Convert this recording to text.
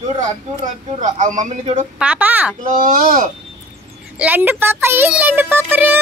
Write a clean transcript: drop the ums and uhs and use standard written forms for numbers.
చూడరా చూడరా చూడరా, ఆ మమ్మీని చూడు. పాప లండు పాప, ఈ లండు పాప.